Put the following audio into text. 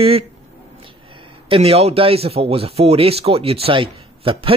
In the old days, if it was a Ford Escort, you'd say the